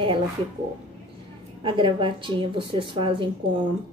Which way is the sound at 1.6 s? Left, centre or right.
Right.